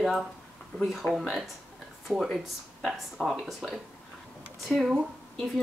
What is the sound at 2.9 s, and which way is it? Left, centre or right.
Speech, centre.